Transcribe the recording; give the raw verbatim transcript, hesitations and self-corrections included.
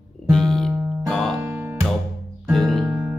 ดีดเกาะตบดึง